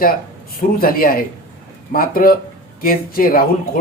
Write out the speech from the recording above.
सुरू झाली आहे. मात्र केजचे राहुल.